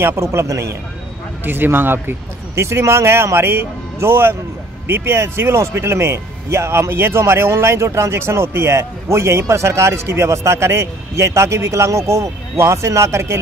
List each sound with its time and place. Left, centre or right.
0.0 s a man's voice: right
1.4 s speech: right